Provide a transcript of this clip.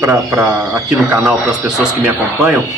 Aqui no canal para as pessoas que me acompanham.